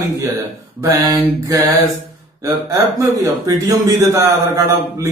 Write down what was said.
Link किया जाए। Bank, gas, यार ऐप में भी अब पेटीएम भी देता है आधार कार्ड आप।